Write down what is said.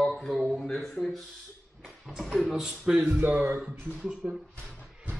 Glo Netflix eller spille computerspil.